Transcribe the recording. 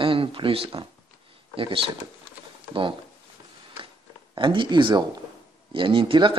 N plus 1، ياك الشباب؟ Donc عندي U zéro، يعني انطلاقا.